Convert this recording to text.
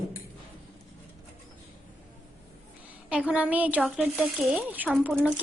এখন আমি এই চকলেটটাকে সম্পূর্ণ।